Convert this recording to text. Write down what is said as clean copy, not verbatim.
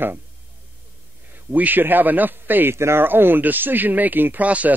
We should have enough faith in our own decision-making process.